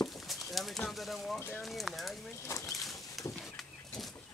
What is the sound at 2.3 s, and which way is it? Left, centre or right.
Speech, left.